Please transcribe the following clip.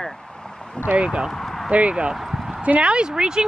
There you go. There you go. So now he's reaching.